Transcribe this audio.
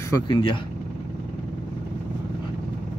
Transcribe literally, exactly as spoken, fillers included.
Fă când ea.